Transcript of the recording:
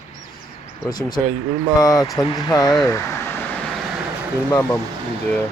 그리고 지금 제가 율마 전지할 율마 한번 이제.